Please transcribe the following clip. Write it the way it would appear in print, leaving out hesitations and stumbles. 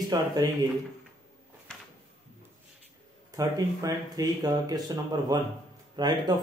Start करेंगे 13.3 का question number 1। Write the